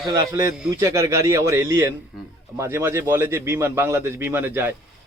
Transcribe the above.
আসলে দুই চাকার গাড়ি আবার এলিয়েন, মাঝে মাঝে বলে যে বিমান, বাংলাদেশ বিমানে যায়।